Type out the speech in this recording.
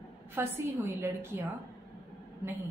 फंसी हुई लड़कियां नहीं।